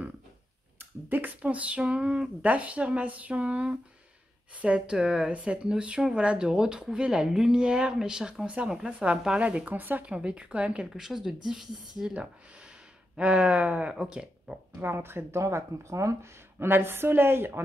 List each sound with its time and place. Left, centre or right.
0.7 s speech: right; by 9.4 s centre
9.7 s speech: right
10.0 s speech: right
11.0 s speech: centre
13.1 s speech: centre
14.8 s a woman's voice: right
15.3 s speech: right
16.5 s a woman's voice: right